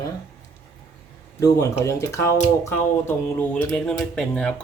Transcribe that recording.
ดูเหมือนเขายังจะเข้าตรงรูเล็กๆนั่นไม่เป็นนะครับ